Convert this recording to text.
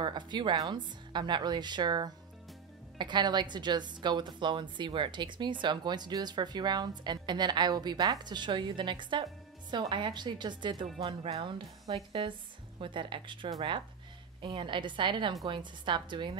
For a few rounds. I'm not really sure. I kind of like to just go with the flow and see where it takes me. So I'm going to do this for a few rounds and then I will be back to show you the next step. So I actually just did the one round like this with that extra wrap, and I decided I'm going to stop doing